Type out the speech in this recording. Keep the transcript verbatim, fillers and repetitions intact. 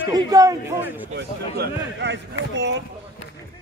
Keep going. Guys, blue ball.